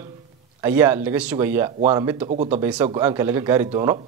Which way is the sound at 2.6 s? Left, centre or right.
Centre.